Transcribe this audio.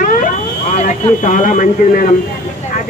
ఆ లక్ష్మి చాలా మంచిది మేడం.